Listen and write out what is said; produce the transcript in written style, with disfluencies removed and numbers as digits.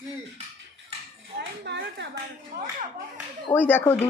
ওই দেখো।